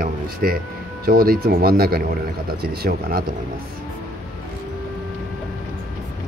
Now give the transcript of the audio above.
して、ちょうどいつも真ん中におるような形にしようかなと思います。